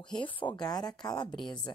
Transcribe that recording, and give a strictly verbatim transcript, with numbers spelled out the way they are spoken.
Refogar a calabresa.